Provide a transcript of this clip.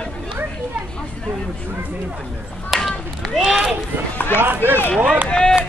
Can't even see the game from there. Scott, there's one.